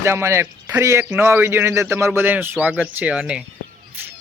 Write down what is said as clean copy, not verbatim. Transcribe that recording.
મને ફરી એક નવા વિડીયોની અંદર તમારું બધાનું સ્વાગત છે. અને